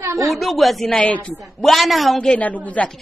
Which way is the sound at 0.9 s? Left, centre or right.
Left.